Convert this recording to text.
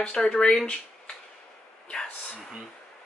Star range. Yes.